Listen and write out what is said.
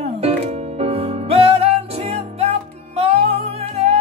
But until that morning.